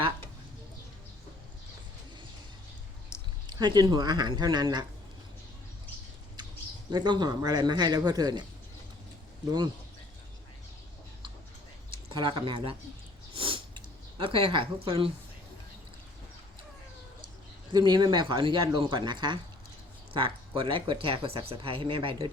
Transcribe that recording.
ให้กินหัวอาหารเท่านั้นละ ไม่ต้องหอมอะไรมาให้แล้วพวกเธอเนี่ย ลุง ทะเลาะกับแมวแล้ว โอเคค่ะทุกคน คลิปนี้แม่ใบขออนุญาตลงก่อนนะคะ ฝากกดไลค์กดแชร์กด subscribe ให้แม่ใบด้วย